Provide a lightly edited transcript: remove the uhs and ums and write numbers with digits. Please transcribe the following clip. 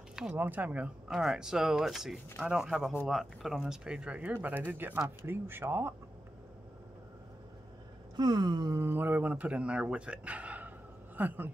That was a long time ago. All right, so let's see. I don't have a whole lot to put on this page right here, but I did get my flu shot. What do I want to put in there with it? I don't